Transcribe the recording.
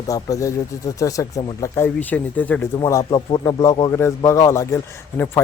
आपला जय ज्योतीचा चषकचं म्हटलं काही विषय नाही, त्याच्यासाठी तुम्हाला आपला पूर्ण ब्लॉग वगैरे बघावा लागेल आणि.